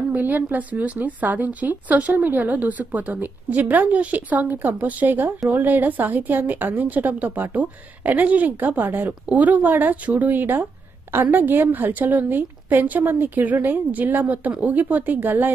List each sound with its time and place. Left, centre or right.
0.1 s a woman's voice: right